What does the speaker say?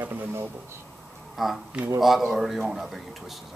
Happened to Nobles? Huh? Oh, I thought early on, I think he twisted his